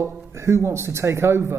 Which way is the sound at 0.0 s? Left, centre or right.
Right.